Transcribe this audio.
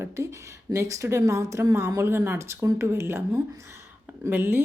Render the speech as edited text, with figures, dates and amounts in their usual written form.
కాబట్టి next day మాత్రం మామూలుగా నడుచుకుంటూ వెళ్ళాము. వెళ్ళి.